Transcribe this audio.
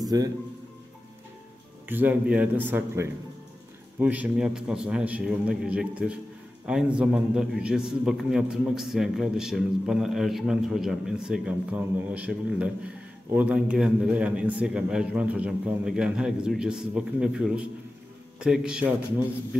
Güzel bir yerde saklayın. Bu işlemi yaptıktan sonra her şey yoluna girecektir. Aynı zamanda ücretsiz bakım yaptırmak isteyen kardeşlerimiz bana Ercüment Hocam Instagram kanalına ulaşabilirler. Oradan gelenlere, yani Instagram Ercüment Hocam kanalına gelen herkese ücretsiz bakım yapıyoruz. Tek şartımız